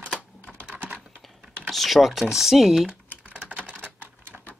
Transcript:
Struct in C.